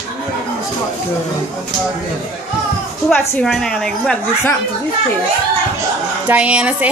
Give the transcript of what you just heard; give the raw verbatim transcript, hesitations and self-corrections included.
We about to right now, like, we about to do something because we pissed. Diana, say.